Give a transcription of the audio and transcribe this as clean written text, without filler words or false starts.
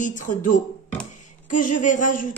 Litre d'eau que je vais rajouter.